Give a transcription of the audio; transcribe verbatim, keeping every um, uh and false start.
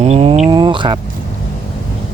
ครับ